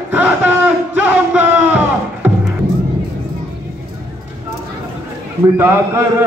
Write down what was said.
खाता जाऊंगा। मिटाकर।